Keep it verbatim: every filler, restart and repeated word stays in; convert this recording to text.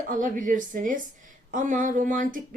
Alabilirsiniz. Ama romantik.